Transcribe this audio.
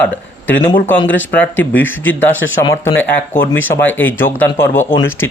তৃণমূল কংগ্রেস প্রার্থী বিশ্বজিৎ দাসের সমর্থনে এক কর্মী সভায় এই যোগদান পর্ব অনুষ্ঠিত।